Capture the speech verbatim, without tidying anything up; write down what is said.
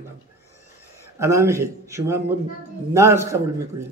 انا می‌خواد شما ناز قبول می‌کنید.